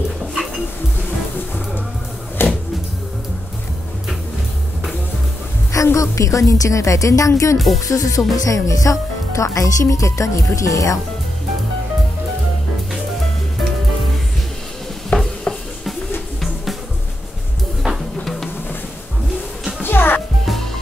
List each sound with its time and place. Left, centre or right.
2.4 s a sound: left
5.9 s a woman's voice: left
7.5 s music: centre
8.5 s a woman's voice: left
15.1 s stir: left
17.8 s music: centre
18.2 s music: centre
19.8 s music: left